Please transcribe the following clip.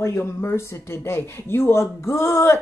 Your mercy today. You are good.